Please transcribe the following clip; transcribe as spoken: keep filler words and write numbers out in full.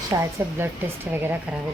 शाळेचे blood taste वगैरे करावे.